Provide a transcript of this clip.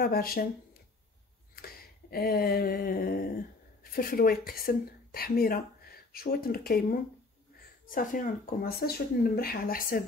Abarcan, felfel wa iqisen, teḥmira, cwiṭ n rkaymun. Ṣafi, ad nkumasa, cwiṭ n lmelḥ ɛla ḥsab.